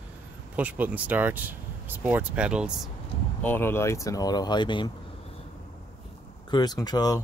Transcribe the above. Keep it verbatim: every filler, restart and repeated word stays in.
Push button start, sports pedals, auto lights and auto high beam, cruise control.